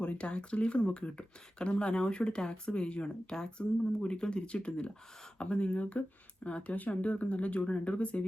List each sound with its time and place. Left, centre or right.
0.0 s speech: left